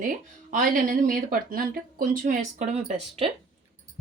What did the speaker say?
Oil అనేది మీద పడుతుంది, అంటే కొంచెం వేసుకోవడమే బెస్ట్.